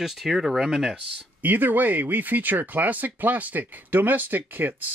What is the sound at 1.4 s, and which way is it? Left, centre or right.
Speech, right.